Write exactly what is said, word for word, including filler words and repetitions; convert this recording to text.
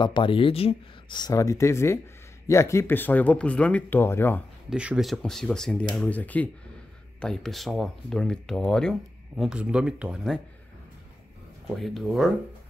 Parede, sala de T V. E aqui, pessoal, eu vou pros dormitórios, ó. Deixa eu ver se eu consigo acender a luz aqui. Tá aí, pessoal, ó, dormitório. Vamos pros dormitórios, né? Corredor.